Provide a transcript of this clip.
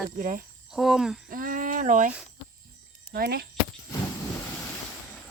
อยู่ได้ คม ร้อย ร้อยนะ